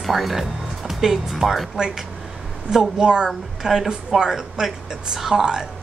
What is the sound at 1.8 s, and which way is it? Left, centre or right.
Speech, right.